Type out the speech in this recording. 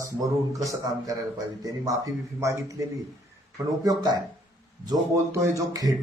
स्मरून कसं काम करायला पाहिजे. त्यांनी माफी बिफी मागितलेली, पण उपयोग काय? जो बोलतोय, जो खेळ.